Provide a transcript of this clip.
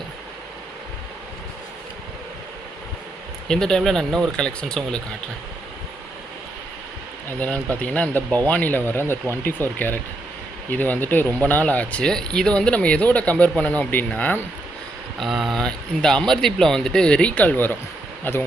இந்த டைமில் நான் இன்னும் ஒரு கலெக்ஷன்ஸ் உங்களுக்கு காட்டுறேன். அது என்னென்னு பார்த்தீங்கன்னா, இந்த பவானியில் வர அந்த 24 கேரட் இது வந்துட்டு ரொம்ப நாள் ஆச்சு. இது வந்து நம்ம எதோட கம்பேர் பண்ணணும் அப்படின்னா, இந்த அமர்தீப்பில் வந்துட்டு ரீகால் வரும். அது.